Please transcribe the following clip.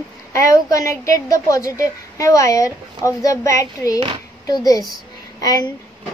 I have connected the positive wire of the battery to this and